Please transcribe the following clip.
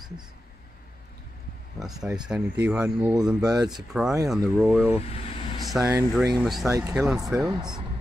I say, certainly do hunt more than birds of prey on the Royal Sandringham Estate Killing Fields.